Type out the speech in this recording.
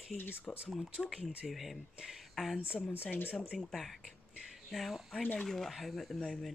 He's got someone talking to him and someone saying something back. Now, I know you're at home at the moment.